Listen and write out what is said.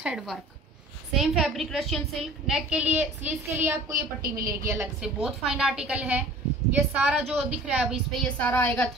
Thread work, same fabric Russian silk. Neck के लिए, sleeve के लिए आपको ये पट्टी मिलेगी अलग से। बहुत फाइन आर्टिकल है। ये सारा जो दिख रहा है अभी इस पे, ये सारा आएगा।